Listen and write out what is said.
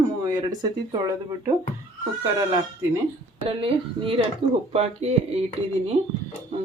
ಎರಡು ಸತಿ ತೊಳೆದ್ಬಿಟ್ಟು ಕುಕ್ಕರಲ್ಲಿ ಹಾಕ್ತೀನಿ. ಅದರಲ್ಲಿ ನೀರು ಹಾಕಿ ಉಪ್ಪು ಹಾಕಿ ಇಟ್ಟಿದ್ದೀನಿ.